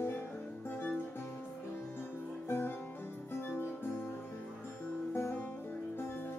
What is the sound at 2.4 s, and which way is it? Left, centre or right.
Music, left.